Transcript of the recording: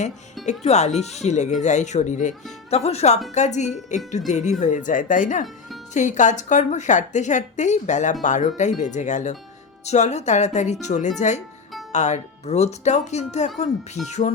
একটু আলিস্যি লেগে যায় শরীরে, তখন সব কাজই একটু দেরি হয়ে যায়, তাই না? সেই কাজকর্ম সারতে সারতেই বেলা 12টাই বেজে গেল। চলো তাড়াতাড়ি চলে যাই। আর রোদটাও কিন্তু এখন ভীষণ।